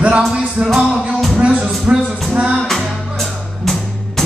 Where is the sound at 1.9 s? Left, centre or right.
Right.